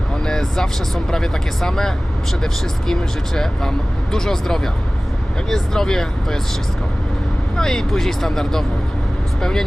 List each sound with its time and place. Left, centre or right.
0.3 s speech: centre
7.5 s speech: centre